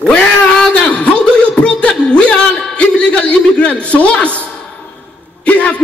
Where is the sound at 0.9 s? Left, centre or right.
Left.